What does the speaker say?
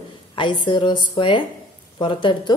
I zero square പുറത്തെടുത്തു.